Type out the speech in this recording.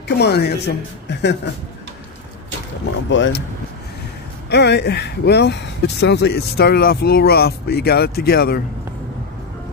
Come on, handsome. Come on, bud. All right, well, it sounds like it started off a little rough, but you got it together.